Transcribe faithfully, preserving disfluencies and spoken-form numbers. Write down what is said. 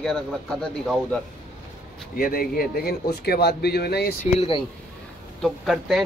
रख रखा था, दिखाओ उधर, ये देखिए। लेकिन उसके बाद भी जो है ना ये सील गई। तो करते हैं।